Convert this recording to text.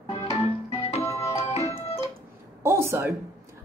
Also,